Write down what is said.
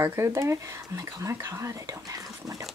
Barcode there. I'm like, oh my god, I don't have one to